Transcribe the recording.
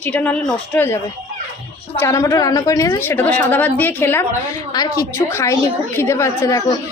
মিষ্টিটা নাহলে নষ্ট হয়ে যাবে। চানা মটর রান্না করে নিয়েছে, সেটা তো সাদা ভাত দিয়ে খেলাম, আর কিচ্ছু খাইনি, খুব খিদে পাচ্ছে। দেখো।